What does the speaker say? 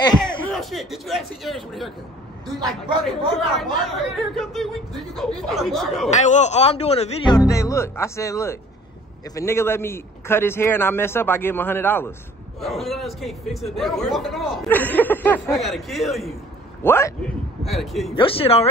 Hey, real shit. Did you actually Aries with a haircut? Do you like, bro, they bro got a barber? Haircut 3 weeks. Did you go? 4 weeks ago. Hey, well, oh, I'm doing a video today. Look, I said, look, if a nigga let me cut his hair and I mess up, I give him $100. $100 can't fix it. That work. Walking off. I gotta kill you. What? I gotta kill you. Your shit already.